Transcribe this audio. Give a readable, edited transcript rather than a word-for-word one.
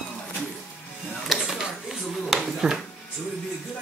Now, this car is a little beat up, so it'd be a good